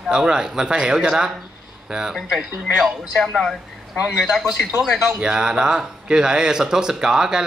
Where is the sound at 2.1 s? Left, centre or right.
Centre.